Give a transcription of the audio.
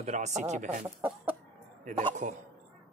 मद्रासी की बहन, ये देखो।